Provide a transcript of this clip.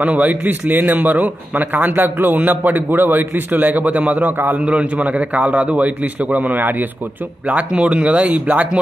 మనం white list లేని number మన కాంటాక్ట్లో ఉన్నప్పటికి కూడా వైట్ లిస్ట్లో లేకపోతే మాత్రం అందులో నుంచి మనకైతే కాల్ రాదు. వైట్ లిస్ట్లో కూడా మనం యాడ్ చేసుకోవచ్చు. బ్లాక్ మోడ్ ఉంది కదా, ఈ బ్లాక్ మోడ్.